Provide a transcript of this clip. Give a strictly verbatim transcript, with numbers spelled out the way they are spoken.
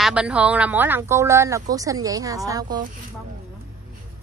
À, bình thường là mỗi lần cô lên là cô xin vậy ha? Sao cô?